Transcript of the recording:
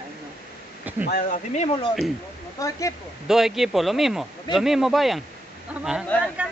Vaya, así mismo los dos equipos. Dos equipos, lo mismo. Los mismos vayan. Ajá.